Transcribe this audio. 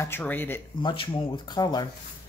Saturate it much more with color.